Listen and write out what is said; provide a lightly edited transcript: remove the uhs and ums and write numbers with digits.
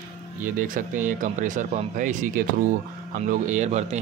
ये देख सकते हैं ये कंप्रेसर पंप है, इसी के थ्रू हम लोग एयर भरते हैं।